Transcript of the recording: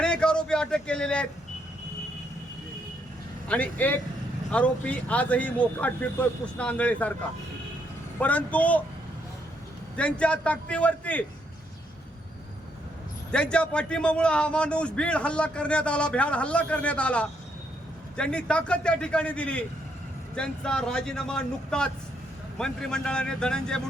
अनेक आरोपी अटक केलेले आहेत आणि एक आरोपी आजही मोकाट फिरतोय कृष्णा आंधळे सारखा. परंतु ज्यांच्या ताकदीवरती, ज्यांच्या पाठिंबामुळे हा माणूस भीड हल्ला करण्यात आला, भ्याड हल्ला करण्यात आला, ज्यांनी ताकद त्या ठिकाणी दिली, ज्यांचा राजीनामा नुकताच मंत्रिमंडळाने धनंजय.